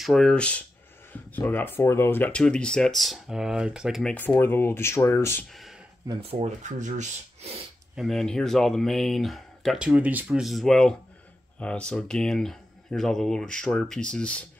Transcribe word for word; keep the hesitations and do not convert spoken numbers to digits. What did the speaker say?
Destroyers. So I got four of those. Got two of these sets because uh, I can make four of the little destroyers and then four of the cruisers. And then here's all the main. Got two of these sprues as well. Uh, so again, here's all the little destroyer pieces.